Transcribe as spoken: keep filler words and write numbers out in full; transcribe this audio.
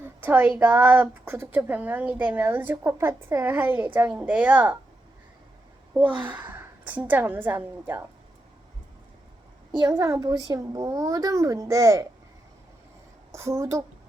저희가 구독자 백 명이 되면 초코 파티를 할 예정인데요. 와, 진짜 감사합니다. 이 영상을 보신 모든 분들 구독,